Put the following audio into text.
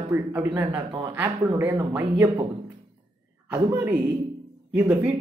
Apple அப்படின்னா என்ன அர்த்தம்? ஆப்பிளினுடைய அந்த மையப்பகுதி. அது மாதிரி இந்த வீட்டு.